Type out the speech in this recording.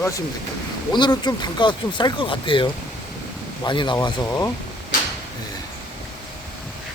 하시면 됩니다. 오늘은 좀 단가가 좀 쌀 것 같아요. 많이 나와서. 예.